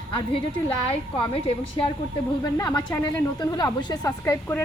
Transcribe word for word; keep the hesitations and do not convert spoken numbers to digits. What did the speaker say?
আর ভিডিওটি like, comment এবং share করতে ভুলবেন না। আমার চ্যানেলে নতুন হলে অবশ্যই সাবস্ক্রাইব করে।